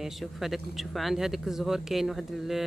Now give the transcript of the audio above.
شوف هذاك تشوفوا عند هذاك الزهور كاين واحد.